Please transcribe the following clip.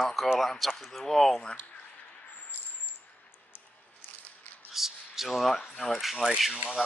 Not call it on top of the wall then. Still not no explanation what that.